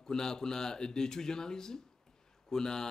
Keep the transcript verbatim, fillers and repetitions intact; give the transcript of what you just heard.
Kuna kuna day two journalism, kuna.